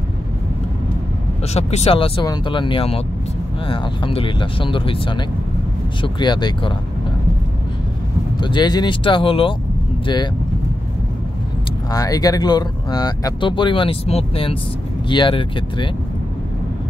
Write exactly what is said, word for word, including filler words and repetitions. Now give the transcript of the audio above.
তো সব কিছু আল্লাহ সুবহানাহু ওয়া তাআলার নিয়ামত। হ্যাঁ, আলহামদুলিল্লাহ, সুন্দর হয়েছে অনেক, শুকরিয়া আদায় করা। হ্যাঁ। তো যে জিনিসটা হলো যে এই গাড়িগুলোর এত পরিমাণ স্মুথনেস গিয়ারের ক্ষেত্রে।